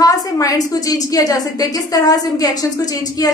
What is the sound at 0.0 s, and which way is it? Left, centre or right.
A woman's voice, left.